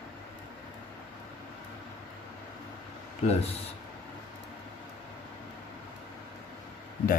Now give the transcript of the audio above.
Plus.